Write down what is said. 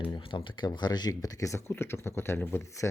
Там таке в гаражі, якби такий закуточок на котельню буде. Це.